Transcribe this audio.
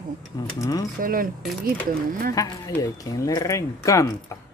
Solo el juguito nomás. Ay, hay quien le reencanta.